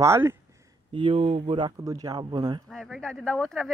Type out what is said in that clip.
Vale e o Buraco do Diabo, né? É verdade. Da outra vez.